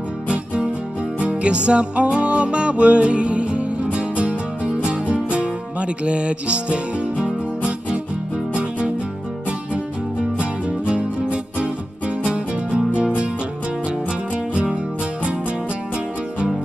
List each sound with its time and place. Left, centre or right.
1.4 s music: right
10.3 s music: right
14.3 s music: right